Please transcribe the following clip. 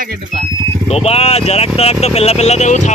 ડોબા જરાક તરાક તો પહેલા પહેલા તો એવું.